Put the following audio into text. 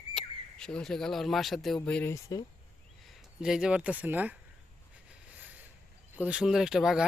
সকাল সকাল ওর মার সাথে ও বের হয়েছে, যাইতে পারতেছে না। কত সুন্দর একটা বাগান।